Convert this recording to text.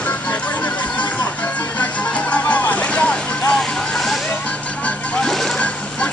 Εγώ είμαι βοηθητικός. Εντάξει, τραβάω αλέγα, ακουμπάω.